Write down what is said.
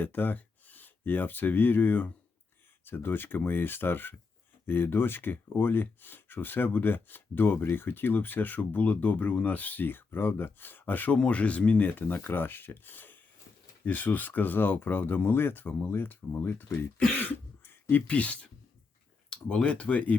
Так, я в це вірю. Це дочка моєї старшої дочки Олі, що все буде добре. І хотілося б, щоб було добре у нас всіх, правда? А що може змінити на краще? Ісус сказав, правда, молитва, молитва, молитва і піст. І піст. Молитва і